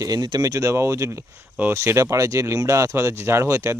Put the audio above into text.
એની તમે જો દવાઓ જો શેઢા પાળે જે લીમડા અથવા ઝાડ હોય ત્યાં.